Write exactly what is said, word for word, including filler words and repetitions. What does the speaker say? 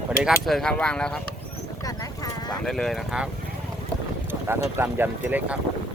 สวัสดีครับเชิญครับว่างแล้วครับ ก่อนนะคะ สั่งได้เลยนะครับ ร้านส้มตำยำเจ๊เล็กครับ